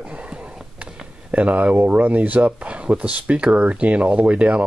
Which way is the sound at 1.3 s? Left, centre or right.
Right.